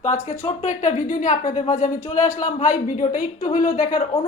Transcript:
তো আজকে ছোট্ট একটা ভিডিও নিয়ে আপনাদের মাঝে আমি চলে আসলাম ভাই। ভিডিওটা একটু হলেও দেখার।